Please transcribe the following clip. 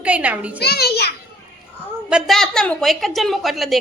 કઈ નાવડી છે? બધા હાથ ના મૂકો, એક જ જણ મૂકો એટલે.